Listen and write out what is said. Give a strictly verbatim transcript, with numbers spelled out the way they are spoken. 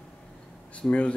This music.